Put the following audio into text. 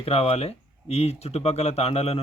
రావాలి. ఈ చుట్టుపక్కల తాండాలను.